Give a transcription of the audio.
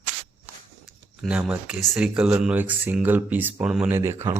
અને આમાં કેસરી કલરનો એક સિંગલ પીસ પણ મને દેખાણો.